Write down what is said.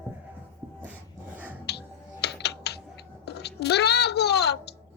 Bravo!